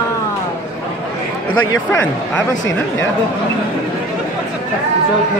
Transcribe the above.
It's like your friend. I haven't seen him yet. It's okay.